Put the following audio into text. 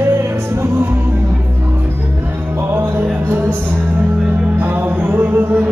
Next move. All of this I would.